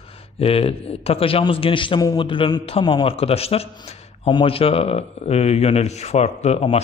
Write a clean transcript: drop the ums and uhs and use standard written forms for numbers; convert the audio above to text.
Takacağımız genişleme modüllerinin tamamı arkadaşlar amaca yönelik farklı amaç.